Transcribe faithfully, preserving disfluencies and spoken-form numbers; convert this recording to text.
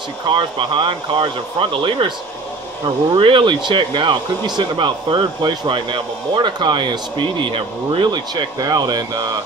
See cars behind, cars in front. The leaders are really checked out. Cookie's sitting about third place right now, but Mordecai and Speedy have really checked out, and uh,